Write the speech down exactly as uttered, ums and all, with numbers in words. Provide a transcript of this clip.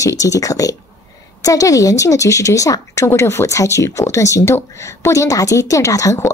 续岌岌可危。在这个严峻的局势之下，中国政府采取果断行动，不仅打击电诈团伙。